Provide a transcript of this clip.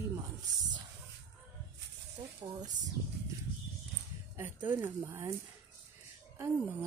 Months. Tapos, ito naman ang mga